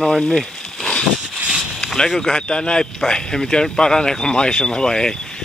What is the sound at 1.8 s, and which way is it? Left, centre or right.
Speech, centre.